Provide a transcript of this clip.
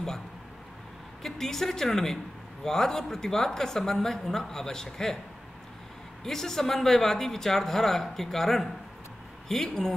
के तीसरे चरण में वाद और प्रतिवाद का समन्वय होना आवश्यक है। इस समन्वयवादी विचारधारा के कारण ही।